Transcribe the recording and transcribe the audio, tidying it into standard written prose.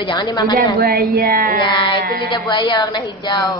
Jangan dimakan. Lidah buaya. Ya, itu lidah buaya warna hijau.